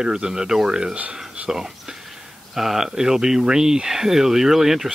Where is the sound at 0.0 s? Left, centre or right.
Centre.